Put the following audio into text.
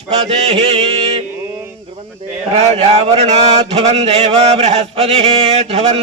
రాజా వరుణో ధ్రువం దేవో బృహస్పతిః ధ్రువం.